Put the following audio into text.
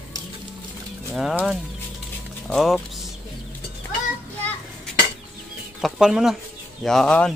Yan. Oops. Takpan mo na. Yan.